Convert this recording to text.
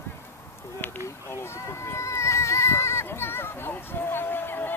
So they'll be all over the country having a competition.